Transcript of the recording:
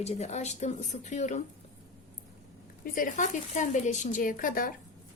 Derecede açtım, ısıtıyorum. Üzeri hafif pembeleşinceye kadar.